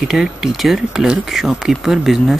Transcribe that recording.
Architect, teacher, clerk, shopkeeper, business.